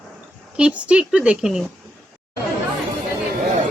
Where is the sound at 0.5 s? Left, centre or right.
Centre.